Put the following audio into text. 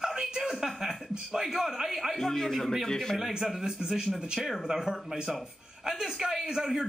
How did he do that? My God, I probably don't even be able to get my legs out of this position in the chair without hurting myself. And this guy is out here